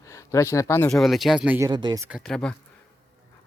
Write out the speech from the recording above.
До речі, напевно, вже величезна є редиска. Треба.